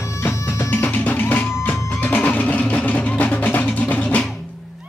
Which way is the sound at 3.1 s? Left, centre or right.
Left.